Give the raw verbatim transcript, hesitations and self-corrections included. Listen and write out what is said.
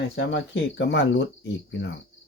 สามัคคีก็มาหลุดอีกพี่น้อง